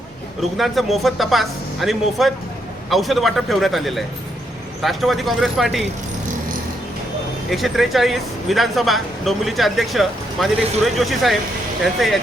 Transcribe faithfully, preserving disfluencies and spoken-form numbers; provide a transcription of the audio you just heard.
रुग्णांचा मोफत तपास आणि मोफत औषध वाटप ठेवण्यात आलेलं आहे. राष्ट्रवादी काँग्रेस पार्टी एकशे त्रेचाळीस विधानसभा डोंबिवलीचे अध्यक्ष माननीय सुरेश जोशी साहेब यांचे.